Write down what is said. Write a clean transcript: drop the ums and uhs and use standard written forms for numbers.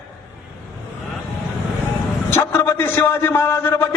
ಛತ್ರಪತಿ ಶಿವಾಜಿ ಮಹಾರಾಜರ ಬಗ್ಗೆ.